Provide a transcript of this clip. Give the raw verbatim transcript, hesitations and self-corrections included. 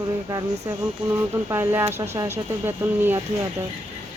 গার্মেন্টসে এখন কোনো মতন পাইলে আসার সাথে সাথে বেতন নিয়ে থুয়া দেয়।